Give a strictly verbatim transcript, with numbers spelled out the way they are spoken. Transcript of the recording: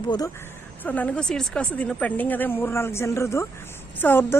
So ನನಗೂ seeds ಕಳ್ಸೋದು ಇನ್ನೂ ಪೆಂಡಿಂಗ್ ಅದೇ ಮೂರು ನಾಲ್ಕು ಜನರದ್ದು. ಸೊ ಅವ್ರದ್ದು.